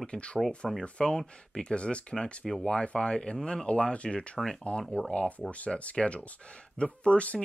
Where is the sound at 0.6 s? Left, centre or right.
Centre.